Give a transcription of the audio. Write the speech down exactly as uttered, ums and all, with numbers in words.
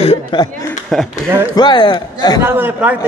Vaya. Algo de práctica.